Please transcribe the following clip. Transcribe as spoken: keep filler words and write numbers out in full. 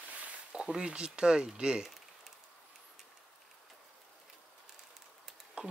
これ自体で。